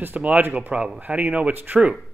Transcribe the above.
Epistemological problem. How do you know what's true?